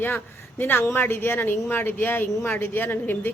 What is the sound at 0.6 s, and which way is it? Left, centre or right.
A woman's voice, left.